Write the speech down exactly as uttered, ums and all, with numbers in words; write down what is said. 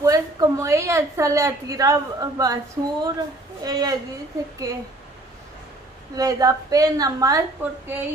Pues como ella sale a tirar basura, ella dice que le da pena más porque